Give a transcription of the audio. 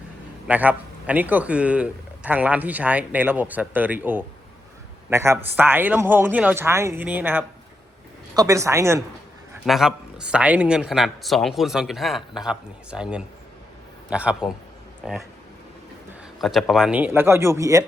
นะครับ อันนี้ก็คือทางร้านที่ใช้ในระบบสเตอริโอ นะครับ สายลำโพงที่เราใช้ทีนี้นะครับ ก็เป็นสายเงิน นะครับ สายเงินขนาด2คูณ2.5 นะครับนี่สายเงิน นะครับผม นะ ก็จะประมาณนี้แล้วก็ UPS